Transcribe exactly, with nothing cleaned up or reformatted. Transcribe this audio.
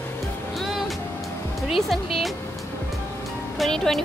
Mm, recently, twenty twenty.